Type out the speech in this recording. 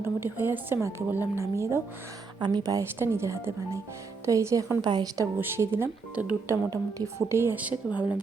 মোটামুটি হয়ে আসছে, মাকে বললাম নামিয়ে দাও, আমি পায়েসটা নিজের হাতে বানাই। তো এই যে এখন পায়েসটা বসিয়ে দিলাম। তো দুধটা মোটামুটি ফুটেই আসছে, তো ভাবলাম।